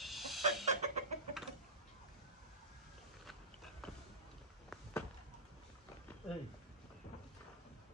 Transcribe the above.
Ei.